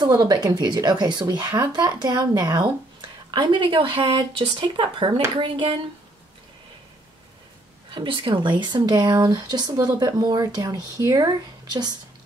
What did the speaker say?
A little bit confusing. Okay, so we have that down now. I'm gonna go ahead, just take that permanent green again. I'm just gonna lay some down, just a little bit more down here, just